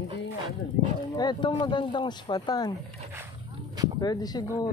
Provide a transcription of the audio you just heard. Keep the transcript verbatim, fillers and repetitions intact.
Hindi nga, ano, hindi nga. Eto magandang spatan. Pwede siguro.